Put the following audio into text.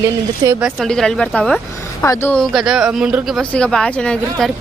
ಇಲ್ಲೇ ನಿಂದಿರ್ತೇವೆ. ಬಸ್ ನೋಡಿದ್ರೆ ಅಲ್ಲಿ ಬರ್ತಾವ. ಅದು ಮುಂಡ್ರುಗಿ ಬಸ್ಸಿಗೆ ಭಾಳ ಚೆನ್ನಾಗಿರ್ತಾರೆ.